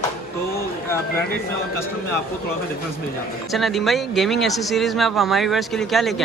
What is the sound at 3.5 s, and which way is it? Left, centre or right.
Speech, centre.